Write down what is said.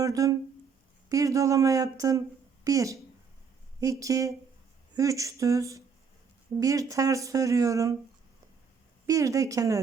Ördüm. Bir dolama yaptım. 1 2 3 düz, bir ters örüyorum. Bir de kenar.